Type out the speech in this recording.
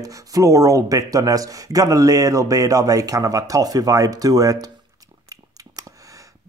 Floral bitterness. You got a little bit of a kind of a toffee vibe to it.